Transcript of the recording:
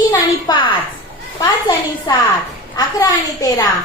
3 आणि 5, 5 आणि 7, 11 आणि 13.